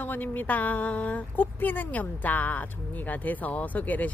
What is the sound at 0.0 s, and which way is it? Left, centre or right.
Speech, left.